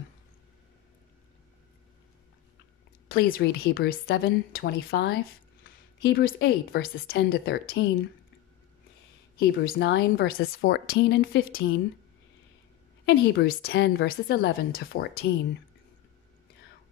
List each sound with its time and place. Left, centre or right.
3.1 s a woman's voice: left
9.4 s a woman's voice: left
13.0 s a woman's voice: left